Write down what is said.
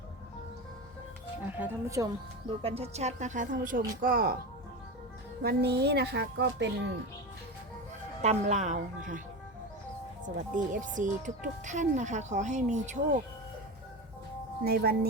นะคะท่านผู้ชมดูกันชัดๆนะคะท่านผู้ชมก็ วันนี้นะคะก็เป็น ตำลาวนะคะ สวัสดี FC ทุกๆท่านนะคะ ขอให้มีโชค ในวันนี้